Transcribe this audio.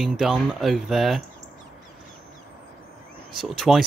Done over there, sort of twice.